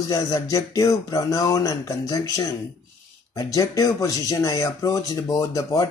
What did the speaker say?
As adjective, pronoun and conjunction. Adjective position, I approached both the